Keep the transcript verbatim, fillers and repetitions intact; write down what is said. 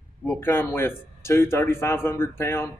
Will come with two thirty-five hundred pound.